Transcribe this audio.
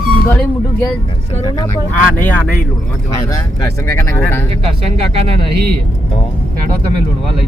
ગળે મોઢું ઘેર કરવું ના પડે. આ નહીં, આ નહીં, લુણવા જવાના. કરશન કાકાના ગોટા. એ કરશન કાકાના નહીં. તો? હેડો, તમે લુણવા લઈ.